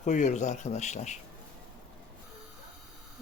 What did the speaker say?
Koyuyoruz arkadaşlar.